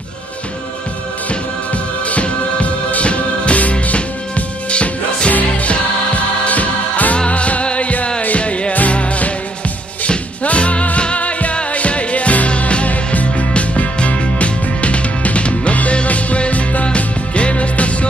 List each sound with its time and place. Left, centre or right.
2.0 s music: left